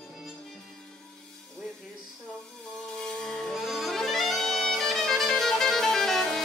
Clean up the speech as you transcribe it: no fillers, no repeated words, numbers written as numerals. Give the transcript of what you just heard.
With his song.